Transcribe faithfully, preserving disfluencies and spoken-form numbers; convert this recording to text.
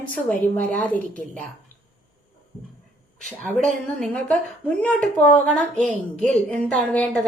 വരും, വരാതിരിക്കില്ല. പക്ഷെ അവിടെ നിന്ന് നിങ്ങൾക്ക് മുന്നോട്ട് പോകണം എങ്കിൽ എന്താണ് വേണ്ടത്?